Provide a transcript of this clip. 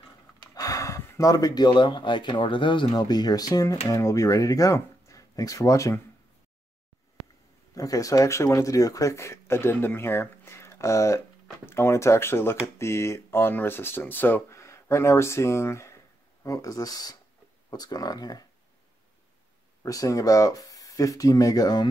Not a big deal though. I can order those and they'll be here soon and we'll be ready to go. Thanks for watching. Okay, so I actually wanted to do a quick addendum here. I wanted to actually look at the on resistance. So right now we're seeing, oh, is this, what's going on here? We're seeing about 50 megaohms.